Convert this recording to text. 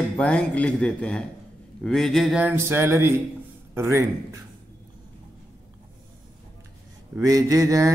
Bank लिख देते हैं, wages and salary rent, wages.